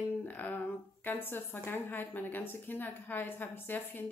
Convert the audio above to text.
Ganze Vergangenheit, meine ganze Kindheit habe ich sehr viel in